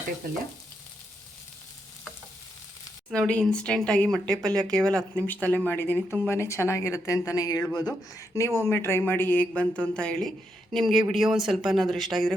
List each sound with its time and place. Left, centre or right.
3.1 s speech: centre
5.2 s speech: left
8.4 s speech: left
9.6 s speech: centre